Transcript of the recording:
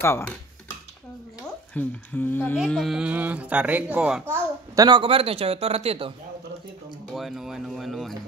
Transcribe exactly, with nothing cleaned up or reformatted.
Cava. Uh-huh. Está rico. ¿Usted no va a comer, don Chayo, todo ratito? Ya, otro ratito. Bueno, bueno, bueno, bueno.